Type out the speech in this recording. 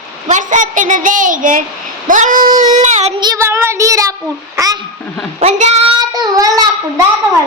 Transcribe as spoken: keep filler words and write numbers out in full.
ವರ್ಷತ್ತಿನ ದೇಗ ಬೊಲ್ಲ ಅಂಜಿ ಬೊಲ್ಲ ನೀರು ಹಾಕು, ಒಂಜಾತು ಬೊಲ್ಲ ಹಾಕು ದಾತ.